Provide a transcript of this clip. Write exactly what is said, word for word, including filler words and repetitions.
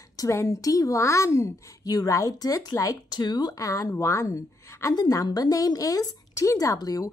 twenty-one. You write it like two and one. And the number name is T W.